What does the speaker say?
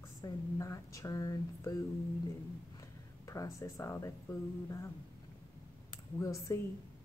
And not churn food and process all that food. We'll see.